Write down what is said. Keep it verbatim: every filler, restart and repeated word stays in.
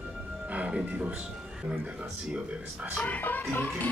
A veintidós. El vacío del espacio. Tiene que